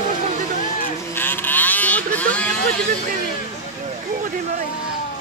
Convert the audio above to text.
Rentre dedans. Tu rentres dedans et après tu peux freiner. Pour redémarrer.